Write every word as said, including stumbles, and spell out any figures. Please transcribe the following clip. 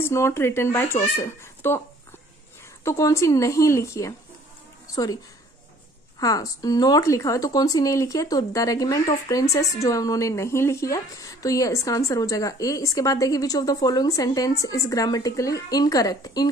Not written by Chaucer? तो तो कौन सी नहीं लिखी है, सॉरी हाँ नॉट लिखा है, तो कौन सी नहीं लिखी है, तो the regiment of princess जो है उन्होंने नहीं लिखी है, तो ये इसका आंसर हो जाएगा ए। इसके बाद देखिए which of the following sentence is grammatically incorrect. In।